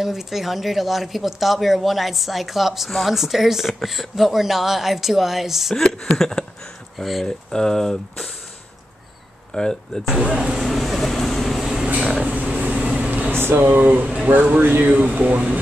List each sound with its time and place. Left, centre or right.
0.0 s speech: centre
5.9 s speech: centre
7.0 s speech: centre
7.2 s speech: centre
9.5 s speech: centre
10.1 s speech: centre
10.6 s vehicle: centre
12.2 s vehicle: right
13.3 s speech: right